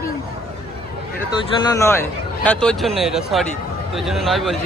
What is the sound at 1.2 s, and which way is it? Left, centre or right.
Speech, centre.